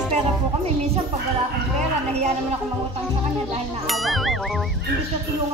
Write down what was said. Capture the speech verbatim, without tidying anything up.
Pera po kami. Minsan pag wala akong pera, nahiya naman ako mangutang sa kanya dahil naawa ako. Imbis na tulungan.